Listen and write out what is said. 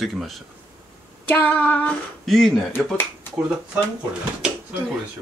できました。じゃーん。いいね。やっぱこれだ。最後これだ。最後これでしょ。